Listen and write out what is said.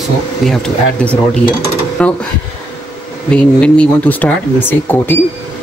So we have to add this rod here. Now when we want to start, we will say coating.